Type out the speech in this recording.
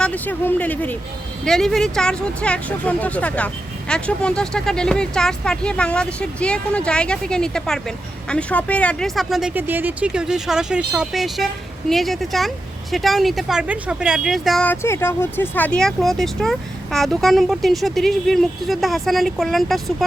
বাংলাদেশে home delivery. Delivery charge হচ্ছে 150 টাকা। 150 টাকা ডেলিভারি চার্জ পাঠিয়ে বাংলাদেশের যে কোনো জায়গা থেকে নিতে পারবেন। আমি শপের অ্যাড্রেস আপনাদেরকে দিয়ে দিচ্ছি, কেউ যদি সরাসরি শপে এসে নিয়ে যেতে চান সেটাও নিতে পারবেন। শপের অ্যাড্রেস দেওয়া আছে। এটা হচ্ছে সাদিয়া ক্লথ স্টোর, দোকান নম্বর 330, বীর মুক্তিযোদ্ধা হাসান আলী কল্যাণটা সুপার।